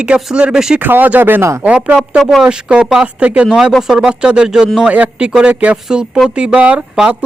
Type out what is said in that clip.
ক্যাপসুলের বেশি খাওয়া যাবে না। অপ্রাপ্তবয়স্ক 5 থেকে 9 বছর বাচ্চাদের জন্য একটি করে ক্যাপসুল প্রতিবার পাতলা।